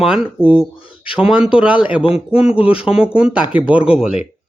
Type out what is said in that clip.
ও সমান্তরাল এবং কোণগুলো সমকোণ তাকে বর্গ বলে।